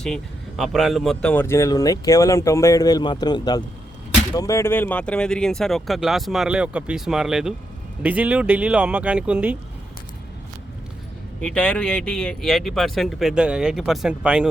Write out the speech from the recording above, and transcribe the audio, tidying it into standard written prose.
అప్రాన్లు మొత్తం ఒరిజినల్ ఉన్నాయి. కేవలం 97,000 మాత్రమే, 97,000 మాత్రమే తిరిగింది సార్. ఒక్క గ్లాస్ మారలే, ఒక్క పీస్ మారలేదు. డీజిల్ ఢిల్లీలో అమ్మకానికి ఉంది. ఈ టైరు 80% పెద్ద 80% పైన.